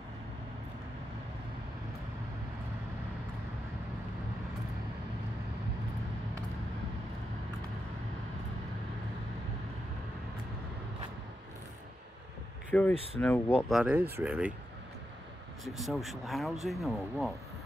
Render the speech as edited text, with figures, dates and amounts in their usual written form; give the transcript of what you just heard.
Curious to know what that is, really. Is it social housing or what?